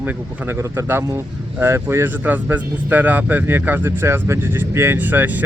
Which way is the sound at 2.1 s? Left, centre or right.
Right.